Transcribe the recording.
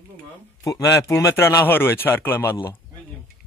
Ne, půl metra nahoru je čár klemadlo. Vidím.